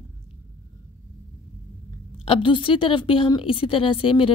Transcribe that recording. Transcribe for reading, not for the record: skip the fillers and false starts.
अब दूसरी तरफ भी हम इसी तरह से मिरर।